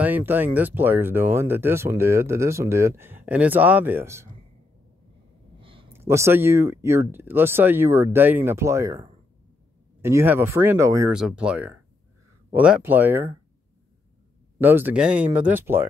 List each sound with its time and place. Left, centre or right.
0.0 s speech: centre
5.6 s a sound: centre
5.9 s speech: centre
14.6 s speech: centre